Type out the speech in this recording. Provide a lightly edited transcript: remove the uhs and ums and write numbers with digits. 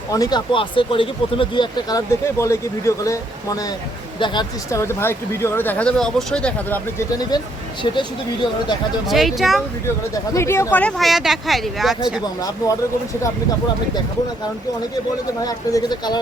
অনেক আপু আসে করে কি প্রথমে দুই একটা কালার দেখে বলে কি ভিডিও কলে মানে দেখার চেষ্টা করছে, ভাই একটু ভিডিও করে দেখা যাবে? অবশ্যই দেখা যাবে, আপনি যেটা নেবেন সেটাই শুধু ভিডিও করে দেখা যাবে। ভাই, এটা যেইটা নেবো, ভিডিও করে দেখা যাবে কিনা ভিডিও কলে অবশ্যই ভাইয়া দেখায় দিবে। আচ্ছা, দেখাই দিব আমরা। আপনি অর্ডার করবেন সেটা আপনি কাপড় আপনি দেখাবো না, কারণ কি অনেকেই বলে যে ভাই একটা দেখেছে কালার।